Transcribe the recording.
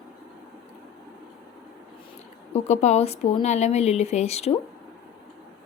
ఒక పావు స్పూన్ అల్లం వెల్లుల్లి పేస్టు.